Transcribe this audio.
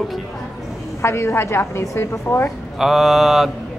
Have you had Japanese food before?